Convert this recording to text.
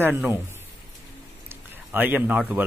No, I am not.